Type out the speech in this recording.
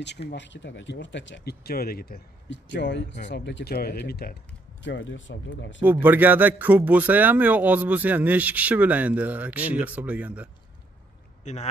Necha kun vaqt ketadi, aka, o'rtacha? 2 oyda ketadi. 2 oy hisobida ketadi. 2 oyda bitadi. 2 oyda hisobda, xudo xohlasa. Bu brigada ko'p bo'lsa ham yo oz bo'lsa ham, necha kishi bilan endi kishiga hisoblaganda? Endi.